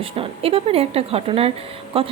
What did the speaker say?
নন। এ ব্যাপারে একটা ঘটনার কথা।